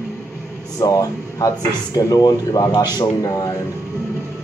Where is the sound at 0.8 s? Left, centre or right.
Left.